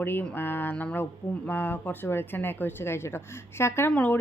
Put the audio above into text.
പൊടിയും നമ്മുടെ ഉപ്പും കുറച്ച് വെളിച്ചെണ്ണയൊക്കെ ഒഴിച്ച് കഴിച്ചിട്ടോ. ശകലം മുളക് പൊടി.